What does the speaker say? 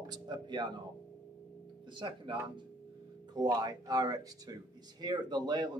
A piano. The second hand Kawai RX2. It's here at the Leyland.